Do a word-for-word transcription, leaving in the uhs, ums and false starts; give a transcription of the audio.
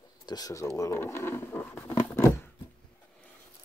This is a little.